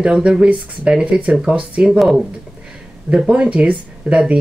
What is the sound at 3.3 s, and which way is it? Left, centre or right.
Speech, right.